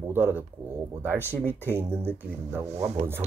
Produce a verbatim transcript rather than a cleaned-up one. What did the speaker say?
못 알아듣고 뭐 날씨 밑에 있는 느낌이 든다고가 뭔 소리?